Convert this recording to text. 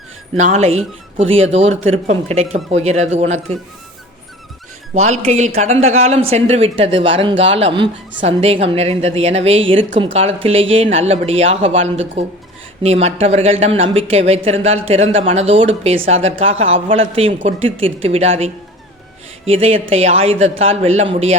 நாளை புதியதோர் திருப்பம் கிடைக்கப் போகிறது உனக்கு. வாழ்க்கையில் கடந்த காலம் சென்று விட்டது, வருங்காலம் சந்தேகம் நிறைந்தது. எனவே இருக்கும் காலத்திலேயே நல்லபடியாக வாழ்ந்துக்கோ. நீ மற்றவர்களிடம் நம்பிக்கை வைத்திருந்தால் திறந்த மனதோடு பேச, அதற்காக அவ்வளத்தையும் கொட்டி தீர்த்து விடாதே. இதயத்தை ஆயுதத்தால் வெல்ல முடியாது.